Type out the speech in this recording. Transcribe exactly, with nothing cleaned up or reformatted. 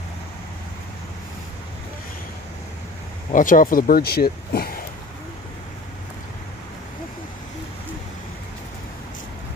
Watch out for the bird shit.